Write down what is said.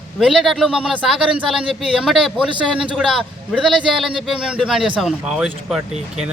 వెళ్ళేటట్లు మమ్మల్ని సహకరించాలని చెప్పి ఎమ్మటే పోలీస్ స్టేషన్ నుంచి కూడా విడుదల చేయాలని చెప్పి మేము డిమాండ్ చేస్తా ఉన్నాం. మావోయిస్ట్ పార్టీ కేంద్ర.